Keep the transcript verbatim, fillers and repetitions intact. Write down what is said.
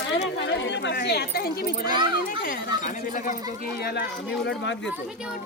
आता ह्यांची मित्र आलेली नाही का? आम्ही काय म्हणतो की याला आम्ही उलट माग देतो.